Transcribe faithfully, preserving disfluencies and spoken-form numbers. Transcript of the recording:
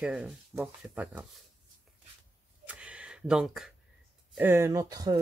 Bon, c'est pas grave. Donc, euh, notre.